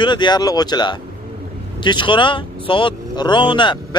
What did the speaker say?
Kuni deyarli ochiladi. Kechqurun soat ровно.